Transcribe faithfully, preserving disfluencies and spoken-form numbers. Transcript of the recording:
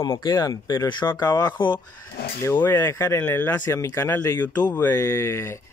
Cómo quedan, pero yo acá abajo le voy a dejar el enlace a mi canal de YouTube. Eh,